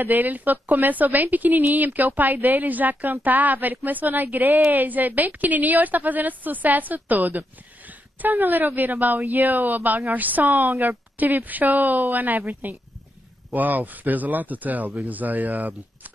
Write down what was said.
Dele, ele falou que começou bem pequenininho, porque o pai dele já cantava, ele começou na igreja, bem pequenininho, e hoje está fazendo esse sucesso todo. Tell me a little bit about you, about your song, your TV show and everything. Wow, there's a lot to tell because I